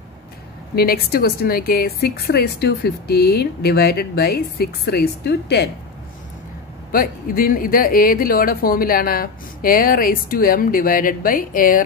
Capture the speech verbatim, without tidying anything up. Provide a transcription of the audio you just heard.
ഇനി next question നോക്കിയേ six raise to fifteen divided by six raise to ten. അപ്പൊ ഇതിന് ഇത് ഏത് ലോയുടെ ഫോമിലാണ്? A raise to m divided by a.